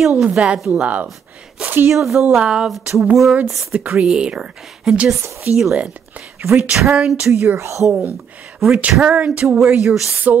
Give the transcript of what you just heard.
Feel that love. Feel the love towards the Creator and just feel it. Return to your home. Return to where your soul.